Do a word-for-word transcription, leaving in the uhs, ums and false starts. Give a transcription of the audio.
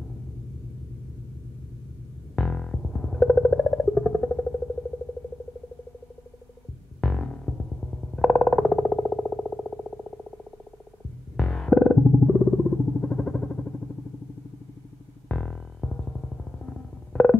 (no speech)